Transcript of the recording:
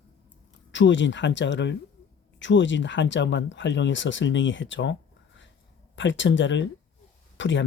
주어진 한자만 활용해서 설명이 했죠. 8천자를 풀이하면.